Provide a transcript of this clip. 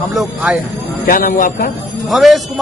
हम लोग आए हैं। क्या नाम हुआ आपका? भवेश कुमार।